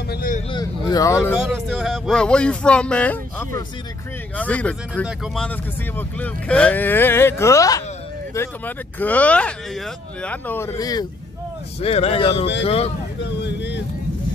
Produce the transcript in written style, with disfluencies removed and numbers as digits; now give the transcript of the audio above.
Look. Yeah, all that. Still have Where you from, man? I'm from Cedar Creek. I represent Cedar Creek. That Comandos Casino Club. Hey, good. They come out the cut. Yeah, I know what it is. Shit, I ain't got no cup. You know what it is.